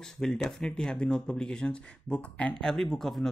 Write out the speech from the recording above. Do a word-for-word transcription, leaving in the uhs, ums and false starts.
Will definitely have Vinod Publications book, and every book of Vinod.